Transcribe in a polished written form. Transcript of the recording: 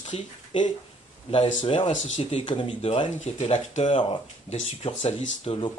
Et la SER, la Société économique de Rennes, qui était l'acteur des succursalistes locaux.